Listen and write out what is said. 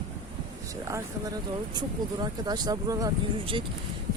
Şöyle arkalara doğru çok olur arkadaşlar. Buralar yürüyecek.